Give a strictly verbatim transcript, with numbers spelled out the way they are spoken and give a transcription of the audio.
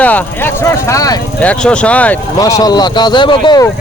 একশো ষাট। একশো ষাট, মাশাল্লাহ। কাজ যাইব কো?